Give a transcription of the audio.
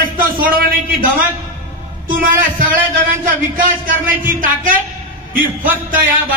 प्रश्न सोडवण्याची धमक, तुम्हाला सगळ्या जणांचा विकास करण्याची ताकद ही फक्त या.